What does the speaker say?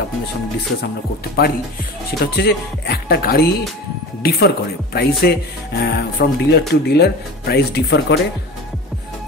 আপনাদের সঙ্গে ডিসকাস আমরা করতে পারি, সেটা হচ্ছে যে একটা গাড়ি ডিফার করে প্রাইসে, from dealer to dealer price differ করে।